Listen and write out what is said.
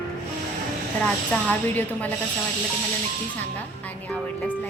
तर आजचा हा व्हिडिओ तुम्हाला कसा वाटला ते मला नक्की सांगा आणि आवडल्यास.